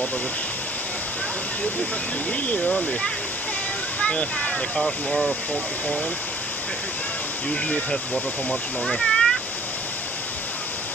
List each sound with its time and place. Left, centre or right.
2.4 s speech: left
2.7 s speech: left
4.7 s speech: centre
7.9 s speech: left
8.8 s a sound: centre